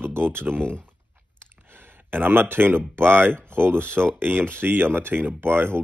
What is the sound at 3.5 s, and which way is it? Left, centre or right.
Speech, right.